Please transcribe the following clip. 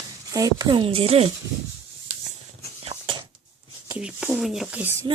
A4 용지를 이렇게 윗부분 이렇게 있으면.